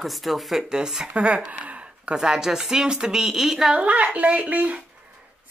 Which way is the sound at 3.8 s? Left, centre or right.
Right.